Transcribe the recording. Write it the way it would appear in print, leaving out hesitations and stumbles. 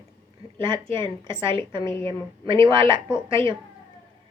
Lahat yan, kasali pamilya mo. Maniwala po kayo.